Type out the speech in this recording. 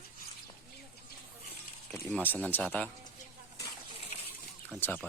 Kan imasan nan cha ta. Kan chapa.